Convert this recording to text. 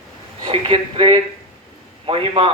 শ্রীক্ষেত্রের মহিমা।